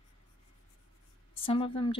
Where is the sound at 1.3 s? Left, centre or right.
Centre.